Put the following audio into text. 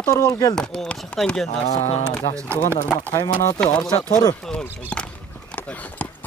Тору болуп келди. Ооба, ошол жактан келди, арча тору. Жакшы, туугандар, мына каймана аты арча тору. Так.